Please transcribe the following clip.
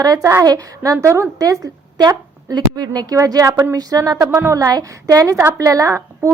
करायचं आहे. नंतरून तेच त्या लिक्विडने किंवा जे आपण मिश्रण आता बनवलं आहे त्यानेच आपल्याला.